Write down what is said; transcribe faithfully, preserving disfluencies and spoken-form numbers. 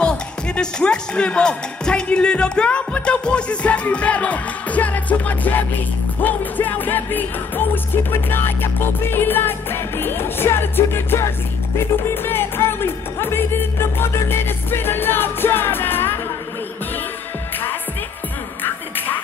In the stretch limo, tiny little girl, but the voice is heavy metal. Shout out to my Debbie, hold me down heavy, always keep an eye out for me like Betty. Shout out to New Jersey, they knew me mad early. I made it in the motherland, it's been a long time. Wait, me? Plastic? Mm, I'm fantastic.